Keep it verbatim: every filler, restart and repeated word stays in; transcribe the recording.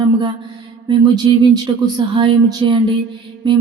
మేము జీవించుటకు సహాయం చేయండి. మేము.